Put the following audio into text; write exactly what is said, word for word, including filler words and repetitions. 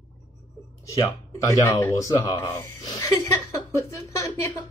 笑，大家好，我是豪豪。大家好，我是胖妞。